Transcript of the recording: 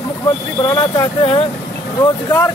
मुख्यमंत्री बनाना चाहते हैं। रोजगार।